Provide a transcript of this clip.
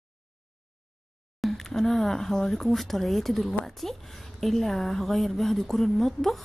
أنا هوريكم مشترياتي دلوقتي اللي هغير بيها ديكور المطبخ.